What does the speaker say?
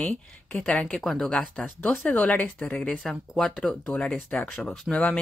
Que estarán que cuando gastas $12 te regresan $4 de Extra Bucks. Nuevamente.